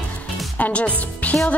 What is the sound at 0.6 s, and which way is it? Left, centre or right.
Music, left.